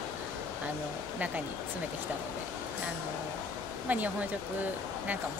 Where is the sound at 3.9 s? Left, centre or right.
Centre.